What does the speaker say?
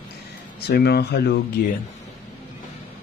So yung mga kalugit.